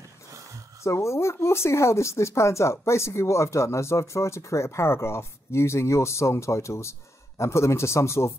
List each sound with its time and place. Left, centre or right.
0.8 s speech: left